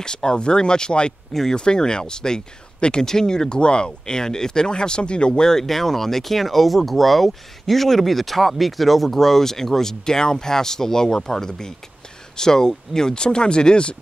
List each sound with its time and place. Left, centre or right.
0.0 s speech: left
5.6 s speech: centre; by 13.9 s left